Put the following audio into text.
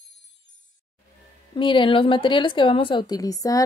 Miren, los materiales que vamos a utilizar.